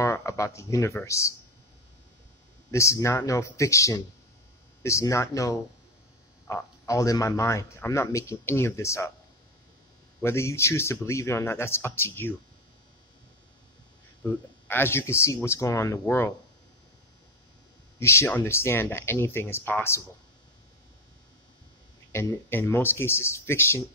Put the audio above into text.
About the universe. This is not no fiction. This is not no all in my mind. I'm not making any of this up. Whether you choose to believe it or not, that's up to you. But as you can see what's going on in the world, you should understand that anything is possible. And in most cases, fiction